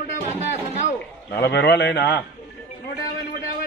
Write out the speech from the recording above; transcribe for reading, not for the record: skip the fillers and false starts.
40 రూపాయలు అయినా. 150, 150.